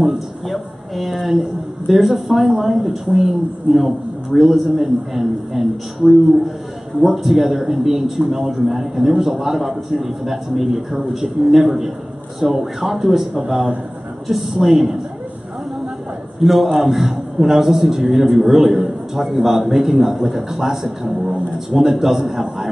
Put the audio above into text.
Point. Yep. And there's a fine line between, you know, realism and true work together and being too melodramatic. And there was a lot of opportunity for that to maybe occur, which it never did. So talk to us about just slaying it. You know, when I was listening to your interview earlier, talking about making like a classic kind of a romance, one that doesn't have